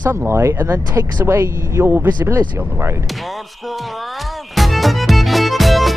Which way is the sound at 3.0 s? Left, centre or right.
Centre.